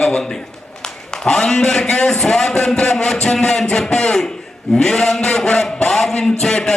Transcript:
ఉంది. అందరికీ స్వాతంత్రం వచ్చింది అని చెప్పి మీరందరూ కూడా భావించేట.